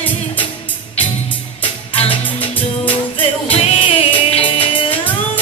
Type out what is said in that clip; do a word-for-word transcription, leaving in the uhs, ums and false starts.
I know they will.